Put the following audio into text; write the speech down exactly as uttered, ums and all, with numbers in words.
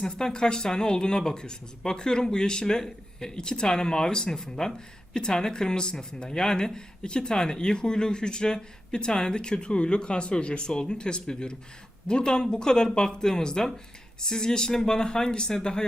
Sınıftan kaç tane olduğuna bakıyorsunuz. Bakıyorum bu yeşile iki tane mavi sınıfından, bir tane kırmızı sınıfından. Yani iki tane iyi huylu hücre, bir tane de kötü huylu kanser hücresi olduğunu tespit ediyorum. Buradan bu kadar baktığımızda siz yeşilin bana hangisine daha